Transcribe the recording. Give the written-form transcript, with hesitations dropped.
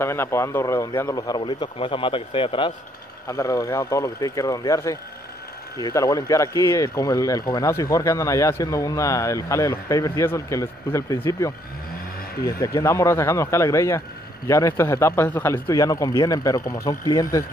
También apodando, redondeando los arbolitos como esa mata que está ahí atrás. Anda redondeando todo lo que tiene que redondearse. Y ahorita lo voy a limpiar aquí. El jovenazo y Jorge andan allá haciendo el jale de los pavers y eso, el que les puse al principio. Y aquí andamos, raza, dejando acá la greña. Ya en estas etapas estos jalecitos ya no convienen, pero como son clientes.